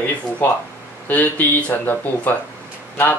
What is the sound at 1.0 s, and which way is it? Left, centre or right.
Speech, left.